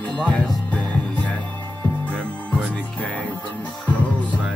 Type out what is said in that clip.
Remember when it came from the slow.